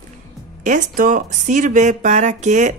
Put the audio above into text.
Esto sirve para que